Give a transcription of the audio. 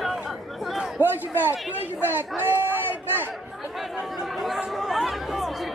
Push it back, way back.